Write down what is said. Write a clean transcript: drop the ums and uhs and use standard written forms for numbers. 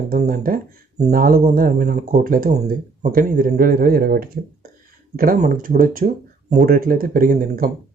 ఎంత ఉందంటే 484 కోట్లు అయితే ఉంది. ఓకేనా, ఇది 2020-21కి. ఇక్కడ మనకు చూడొచ్చు 3 రెట్లు అయితే పెరిగింది ఇన్కమ్.